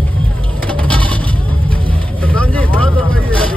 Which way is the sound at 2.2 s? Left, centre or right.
Centre.